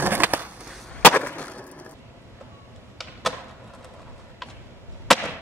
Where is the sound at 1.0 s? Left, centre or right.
Left.